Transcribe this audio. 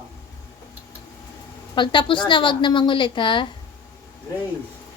Pag tapos na, wag na mangulit ha. Grace.